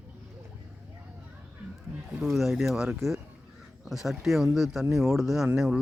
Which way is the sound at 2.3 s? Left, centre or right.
Centre.